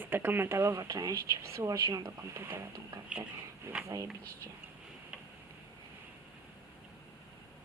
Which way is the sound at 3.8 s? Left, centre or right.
Right.